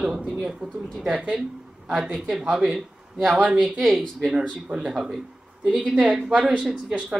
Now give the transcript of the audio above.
তিনি ওই পুতুলটি দেখেন আর দেখে ভাবেন যে আমার মেয়েকে এই বেনারসি করলে হবে। তিনি কিন্তু একবারও এসে জিজ্ঞেস করেন।